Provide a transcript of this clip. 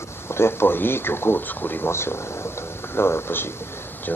あとやっぱいい曲を作りますよね。だからやっぱし自分。